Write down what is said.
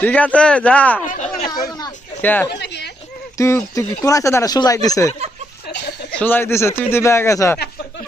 ঠিক আছে, যা। কে? তুই তুই কোন আছে? দাঁড়া, সোজাই দিছে, সোজাই দিছে, তুই দিবে গেছে।